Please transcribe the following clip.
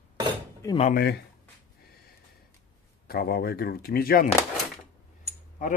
I mamy kawałek rurki miedzianej. A